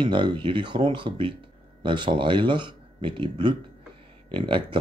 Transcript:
Nou hierdie grondgebied nou sal heilig met u bloed, en ek